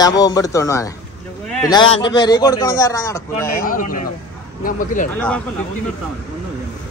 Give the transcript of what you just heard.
ഞാൻ പോകുമ്പോ എടുത്തോണ്ട് പോനെ. പിന്നെ എന്റെ പേര് കൊടുക്കണം കാരണം നടക്കൂല. നമുക്കില്ല.